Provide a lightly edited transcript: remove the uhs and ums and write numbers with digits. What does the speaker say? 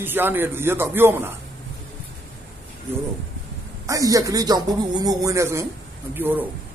ရှားနေတဲ့လူအရက်တော့ပြောမလားပြောတော့အဲ့အရက်ကလေးကြောင့်ပို့ပြီးဝင်ဝင်ဝင်နေဆိုရင်မပြောတော့ဘူး။